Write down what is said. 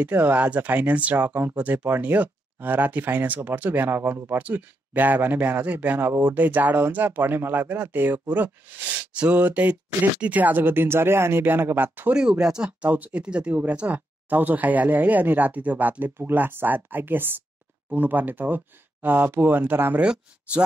थियो। आज फाइनेन्स र अकाउन्टको चाहिँ पढ्ने हो। राति फाइनेन्सको पढ्छु, बिहान अकाउन्टको पढ्छु। भ्यायो भने बिहान चाहिँ, बिहान अब उठ्दै जाडो हुन्छ, पढ्नै मन लाग्दैन, त्यही हो कुरो। सो त्यति थियो आजको दिनचर्या। अनि बिहानको भात थोरै उब्रिएको छ, चाउचो यति जति उब्रिएको छ, चाउचो खाइहालेँ अहिले। अनि राति त्यो भातले पुग्ला सायद, I guess पुग्नुपर्ने त हो, पुग्यो भने त राम्रै हो। सो।